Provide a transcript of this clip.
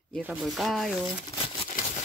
얘가 뭘까요?